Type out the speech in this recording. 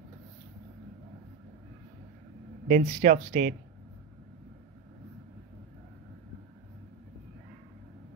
Density of state.